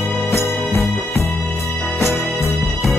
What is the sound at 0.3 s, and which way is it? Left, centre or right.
Music, left.